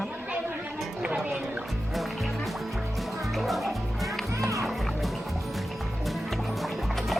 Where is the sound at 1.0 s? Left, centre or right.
Centre.